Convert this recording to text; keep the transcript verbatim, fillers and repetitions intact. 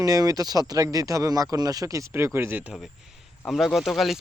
নিয়মিত ছত্রাক দিতে হবে, মাকড়নাশক স্প্রে করে যেতে হবে। আমরা গতকাল।